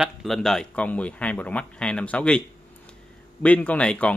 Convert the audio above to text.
Khách lên đời con 12 Pro Max 256 GB. Pin con này còn.